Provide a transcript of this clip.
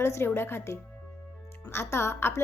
रेवड्या खाते. आता आपल्या.